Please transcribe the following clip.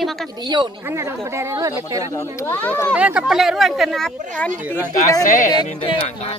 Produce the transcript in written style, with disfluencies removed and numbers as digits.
Makan. Video nih. Ana dong berderet ruan leteran. Eh, kepelek ruan kena anu TV. Kasih, ini dengan.